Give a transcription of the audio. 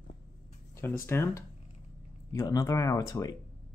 Do you understand? You got another hour to wait.